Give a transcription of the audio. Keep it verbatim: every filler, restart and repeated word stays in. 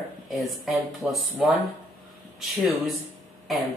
Is n plus one. Choose n.